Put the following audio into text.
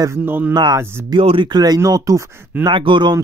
Pewno na zbiory klejnotów na gorąco.